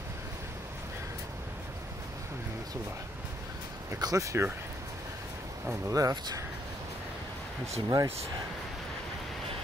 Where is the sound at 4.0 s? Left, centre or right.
Right.